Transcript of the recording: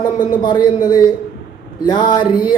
എന്ന് പറയുന്നത് ലാ.